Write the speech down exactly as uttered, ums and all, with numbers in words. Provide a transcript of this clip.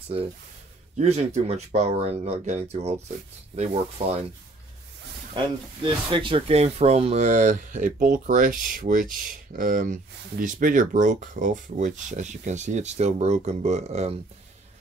Uh, using too much power and not getting too hot. It, they work fine. And this fixture came from uh, a pole crash, which um, the spigot broke off, which, as you can see, it's still broken, but um,